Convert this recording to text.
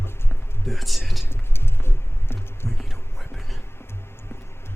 That's it. I need a weapon.